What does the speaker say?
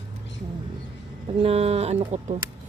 So, pag na ano ko to,